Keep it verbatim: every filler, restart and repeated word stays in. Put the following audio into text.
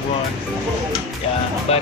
One. Yeah, but.